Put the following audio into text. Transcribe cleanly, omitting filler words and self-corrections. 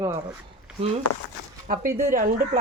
മാറും. അപ്പം ഇത് രണ്ട്.